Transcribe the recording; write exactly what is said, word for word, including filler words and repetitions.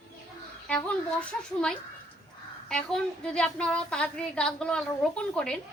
এখন বর্ষার সময়, এখন যদি আপনারা তাড়াতাড়ি গাছগুলো রোপণ করেন।